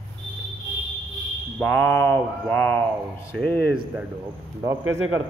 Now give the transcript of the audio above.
Bow wow says the dog. Dog कैसे करता?